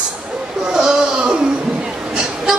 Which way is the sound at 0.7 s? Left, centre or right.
Centre.